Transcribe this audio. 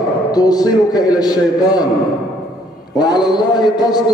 توصلك إلى الشيطان، وعلى الله قصد.